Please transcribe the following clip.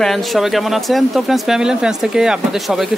Friends, সবাই কেমন আছেন? তো friends, family and friends থেকে আপনাদের সবাইকে